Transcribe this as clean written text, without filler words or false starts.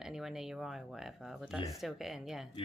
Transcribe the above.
Anywhere near your eye or whatever, would that still get in? Yeah.